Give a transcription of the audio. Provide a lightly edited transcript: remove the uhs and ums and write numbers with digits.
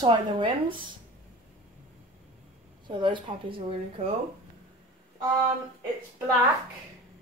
Sorry, the rims. So those puppies are really cool. It's black.